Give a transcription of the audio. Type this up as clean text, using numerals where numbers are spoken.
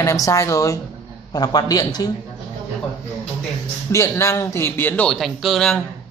Em sai rồi, phải là quạt điện chứ. Điện năng thì biến đổi thành cơ năng.